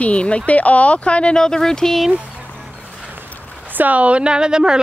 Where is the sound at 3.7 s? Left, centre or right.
Right.